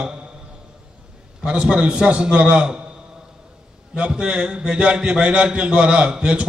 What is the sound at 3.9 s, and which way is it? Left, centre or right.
A man's voice, right.